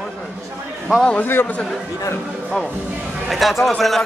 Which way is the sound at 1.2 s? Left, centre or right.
Left.